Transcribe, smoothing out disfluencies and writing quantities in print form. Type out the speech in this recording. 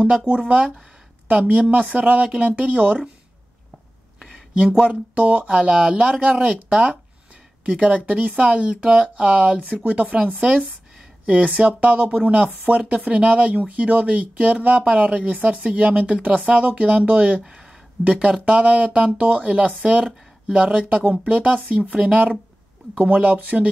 Segunda curva también más cerrada que la anterior. Y en cuanto a la larga recta que caracteriza al circuito francés, se ha optado por una fuerte frenada y un giro de izquierda para regresar seguidamente el trazado, quedando descartada tanto el hacer la recta completa sin frenar como la opción de